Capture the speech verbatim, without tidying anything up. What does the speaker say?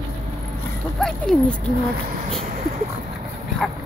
Popájte mi skinák.